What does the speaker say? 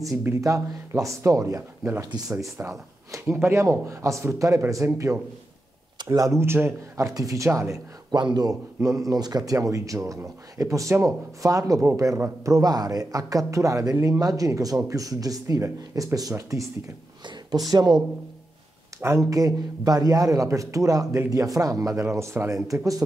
Sensibilità la storia dell'artista di strada. Impariamo a sfruttare per esempio la luce artificiale quando non scattiamo di giorno e possiamo farlo proprio per provare a catturare delle immagini che sono più suggestive e spesso artistiche. Possiamo anche variare l'apertura del diaframma della nostra lente. Questo